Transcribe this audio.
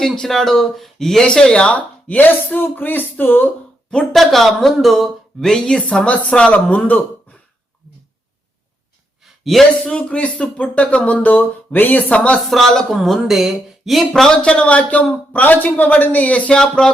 ప్రవచించినాడు? యెషయా యేసు క్రీస్తు పుట్టక ముందు 1000 సంవత్సరాల ముందు, యేసు క్రీస్తు పుట్టక ముందు 1000 సంవత్సరాలకు ముందే ఈ ప్రవచన వాక్యం ప్రవచింపబడింది. యెషయా.